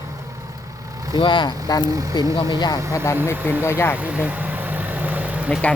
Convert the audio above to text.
คือว่าดันเป็นก็ไม่ยาก ถ้าดันไม่เป็นก็ยากนิดนึง ในการ